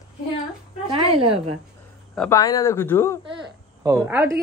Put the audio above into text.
କାଇଁ ହେଲା ବାବା? ବାପା, ଆଇନା ଦେଖୁଛୁ? ହଉ। ଆଉ ଟିକେ।